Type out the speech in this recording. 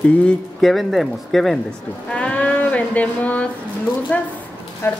¿Y qué vendemos? ¿Qué vendes tú? Ah, vendemos blusas.